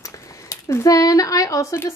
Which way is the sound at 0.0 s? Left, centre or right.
Left.